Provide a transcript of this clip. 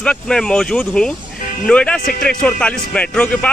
इस वक्त मैं मौजूद हूँ नोएडा सेक्टर 148 मेट्रो के पास।